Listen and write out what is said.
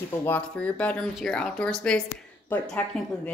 People walk through your bedroom to your outdoor space, but technically they